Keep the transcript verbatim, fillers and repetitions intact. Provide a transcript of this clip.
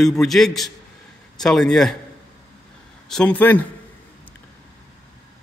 Dewberry Jigs telling you something.